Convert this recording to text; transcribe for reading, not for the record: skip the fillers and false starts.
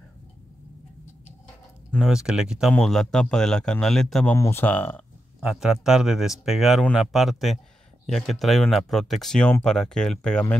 Una vez que le quitamos la tapa de la canaleta, vamos a tratar de despegar una parte, ya que trae una protección para que el pegamento.